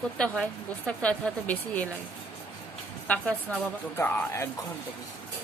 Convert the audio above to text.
করতে হয়, বসে থাকতে হয়, হয়তো বেশি ইয়ে লাগে। তাকাস না বাবা। তোকে 1 ঘন্টা বেশি।